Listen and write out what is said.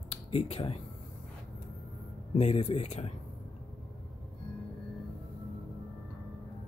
8K. Native 8K.